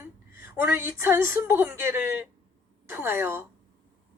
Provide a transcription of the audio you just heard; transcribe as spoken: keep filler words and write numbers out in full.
오늘 이천 순복음교회를 통하여.